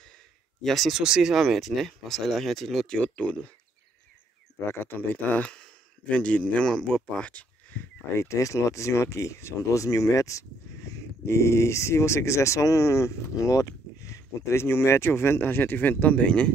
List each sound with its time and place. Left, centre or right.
0.6 s speech: centre
1.0 s speech: centre
1.3 s speech: centre
2.9 s speech: left
4.8 s speech: left
5.4 s speech: left
8.2 s speech: left
11.2 s speech: left